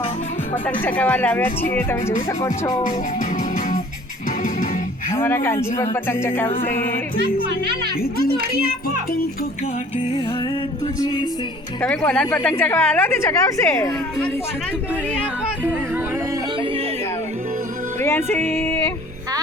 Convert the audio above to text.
પતંગ ચગાવવા લાવ્યા છીએ, તમે જોઈ શકો છો. અમારા કાંજી પણ પતંગ ચગાવશે. તમે કોના પતંગ ચગાવવા આલો તે ચગાવશે. પ્રિયાંશી.